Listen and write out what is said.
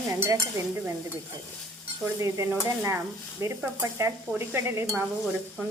நன்றாக வெந்து வந்துவிட்டது. இப்பொழுது இதனுடன் நாம் விருப்பப்பட்டால் பொரிகடலை மாவு ஒரு ஸ்பூன்.